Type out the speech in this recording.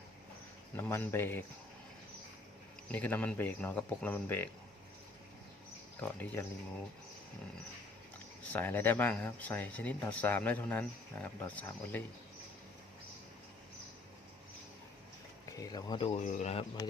น้ำมันเบรก นี่คือน้ำมันเบรกเนาะกระปุกน้ำมันเบรก ก่อนที่จะรีมูฟ ใส่อะไรได้บ้างครับ ใส่ชนิด.3ได้เท่านั้นนะครับ.3 only โอเคเราก็ดูอยู่นะครับมัน